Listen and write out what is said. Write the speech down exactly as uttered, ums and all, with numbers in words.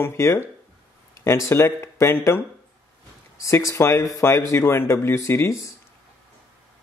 From here and select Pantum six five five zero N W series.